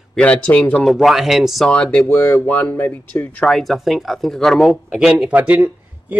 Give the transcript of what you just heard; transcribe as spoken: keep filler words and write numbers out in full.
We got our teams on the right-hand side. There were one, maybe two trades, I think. I think I got them all. Again, if I didn't, you